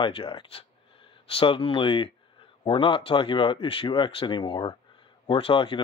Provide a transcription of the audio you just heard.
Hijacked. Suddenly, we're not talking about issue X anymore. We're talking